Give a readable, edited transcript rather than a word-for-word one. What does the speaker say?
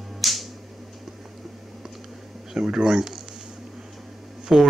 So we're drawing 4